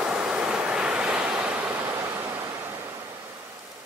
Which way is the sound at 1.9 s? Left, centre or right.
Right.